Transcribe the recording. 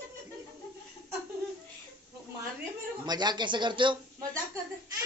मार रही है मेरे को। मजाक कैसे करते हो? मजाक करते।